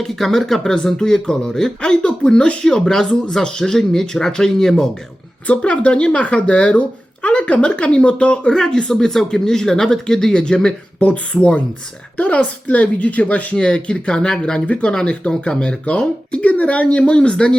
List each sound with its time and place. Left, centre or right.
0.0 s speech: centre
5.5 s speech: left
8.5 s speech: centre
11.0 s a woman's voice: left
13.6 s speech: left
15.0 s a woman's voice: left